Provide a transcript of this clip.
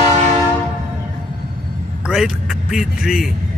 Great PG.